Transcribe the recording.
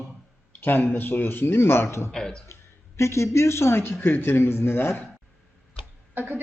Kendine soruyorsun değil mi Bartu? Evet. Peki bir sonraki kriterimiz neler?